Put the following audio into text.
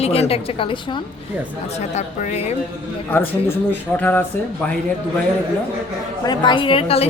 Elegant একটা collection. ঠিক আছে। আচ্ছা, তারপরে আরো সুন্দর সুন্দর শর্ট হার আছে বাইরের, দুবাইয়ের এগুলো। মানে বাইরের।